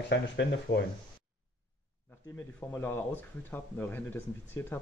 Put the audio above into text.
Kleine Spende freuen. Nachdem ihr die Formulare ausgefüllt habt und eure Hände desinfiziert habt,